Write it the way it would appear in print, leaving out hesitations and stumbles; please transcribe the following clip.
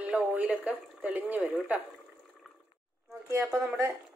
നല്ല ഓയിലൊക്കെ തെളിഞ്ഞ് വരും കേട്ടോ. നോക്കിയാൽ അപ്പോൾ നമ്മുടെ